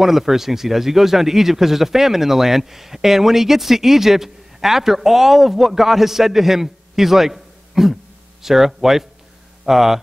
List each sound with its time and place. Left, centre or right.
0.0 s speech: centre